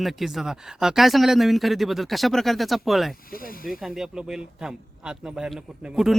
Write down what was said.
नक्कीच दादा. काय सांगाल या नवीन खरेदीबद्दल? कशा प्रकारे त्याचा पळ आहे? ते काय दुई खांदी आपलं बैल ठाम, आतनं बाहेरनं कुठनं. कुठून?